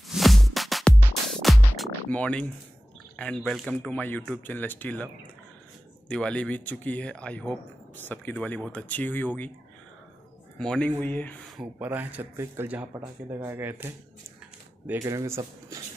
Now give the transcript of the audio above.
Morning and welcome to my YouTube channel ST love. Diwali बीत चुकी है, I hope सबकी दिवाली बहुत अच्छी हुई होगी। मॉर्निंग हुई है, ऊपर आए छत पे, कल जहाँ पटाखे लगाए गए थे देख रहे होंगे सब।